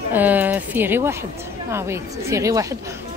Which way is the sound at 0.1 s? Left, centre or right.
Centre.